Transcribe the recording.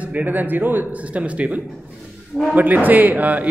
Greater than 0, system is stable. But let's say